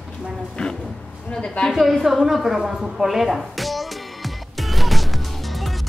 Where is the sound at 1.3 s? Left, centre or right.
Centre.